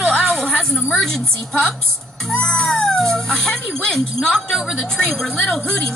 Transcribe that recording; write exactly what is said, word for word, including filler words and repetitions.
Owl has an emergency, pups. A heavy wind knocked over the tree where Little Hooty